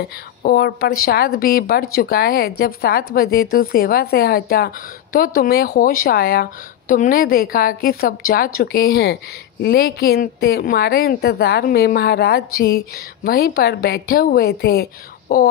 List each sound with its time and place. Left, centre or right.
0.4 s a woman's voice: left